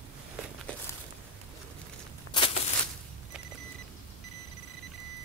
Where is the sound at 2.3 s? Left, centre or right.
Centre.